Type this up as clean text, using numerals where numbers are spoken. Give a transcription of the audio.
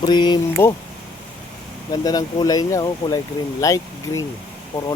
Brembo. Ganda ng kulay niya, oh, kulay green, light green.